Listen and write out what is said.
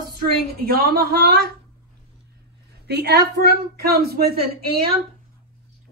String Yamaha. The Ephraim comes with an amp.